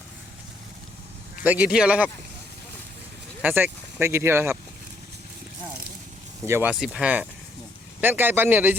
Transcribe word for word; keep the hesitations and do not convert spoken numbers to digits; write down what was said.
ได้กี่เที่ยวแล้วครับ ฮาเซกได้กี่เที่ยวแล้วครับ อย่าว่าสิบห้า แล่นไกลปันเนี่ยได้